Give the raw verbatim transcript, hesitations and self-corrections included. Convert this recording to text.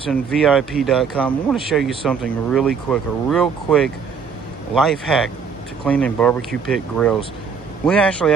V I P dot com. I want to show you something really quick, a real quick life hack to cleaning barbecue pit grills. We actually